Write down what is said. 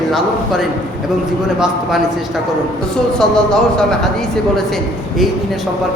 লালন করেন এবং জীবনে বাস্তবায়নের চেষ্টা করুন। রাসূল সাল্লাল্লাহু আলাইহি ওয়াসাল্লাম হাদিসে বলেছেন এই দিনের সম্পর্কে।